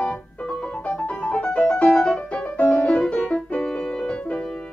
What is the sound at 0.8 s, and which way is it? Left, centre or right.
Music, left.